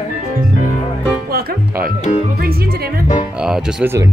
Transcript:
Welcome. Hi. What brings you in today, man? Just visiting.